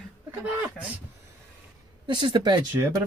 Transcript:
Look at that. Okay. This is the bed here, but